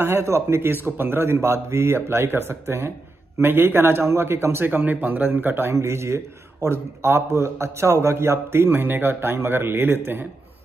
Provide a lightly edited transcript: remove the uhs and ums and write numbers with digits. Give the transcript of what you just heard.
चाहें तो अपने केस को 15 दिन बाद भी अप्लाई कर सकते हैं। मैं यही कहना चाहूँगा कि कम से कम नहीं 15 दिन का टाइम लीजिए, और आप अच्छा होगा कि आप 3 महीने का टाइम अगर ले लेते हैं।